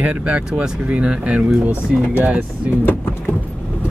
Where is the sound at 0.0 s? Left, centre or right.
Right.